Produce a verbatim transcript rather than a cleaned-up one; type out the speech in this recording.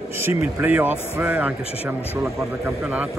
Simil playoff, anche se siamo solo alla quarta del campionato.